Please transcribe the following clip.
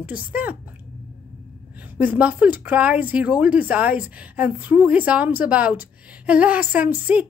To snap. With muffled cries he rolled his eyes and threw his arms about. Alas, I'm sick.